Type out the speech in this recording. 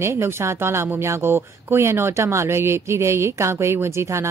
လှုပ်ရှားသွားလာမှုများကို ကိုရံတော်တပ်မှလွဲ၍ ပြည်ထဲရေးကာကွယ်ရေးဝန်ကြီးဌာန။